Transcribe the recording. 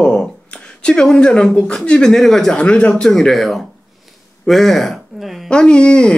집에 혼자 남고 큰 집에 내려가지 않을 작정이래요. 왜? 네. 아니,